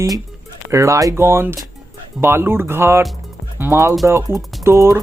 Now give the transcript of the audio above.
Raiganj, Balurghat, Malda Uttar.